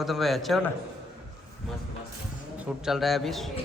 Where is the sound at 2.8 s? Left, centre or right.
Centre.